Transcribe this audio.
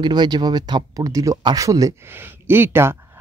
ভাই যেভাবে থাপ্পড় দিল, আসলে এইটা।